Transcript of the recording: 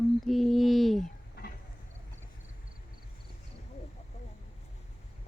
ดี